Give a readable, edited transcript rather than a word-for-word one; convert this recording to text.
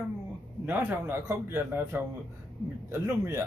နားထောင်လာ အခေါက် 100 နားထောင် အလွတ်မရ။